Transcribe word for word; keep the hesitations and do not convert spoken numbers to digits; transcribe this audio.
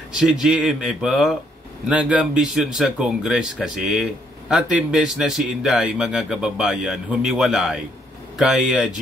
Si G M A po, nag-ambisyon sa Congress kasi. At imbes na si Inday, mga kababayan, humiwalay kay uh,